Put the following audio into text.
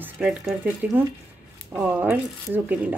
Spread कर देती हूँ और ज़ुकीनी।